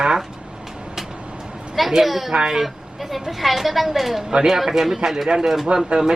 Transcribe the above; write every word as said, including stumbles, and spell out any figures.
กระเทียมพริกไทย กระเทียมพริกไทยแล้วก็ดั้งเดิม ตอนนี้เอากระเทียมพริกไทยหรือดั้งเดิมเพิ่มเติมไหม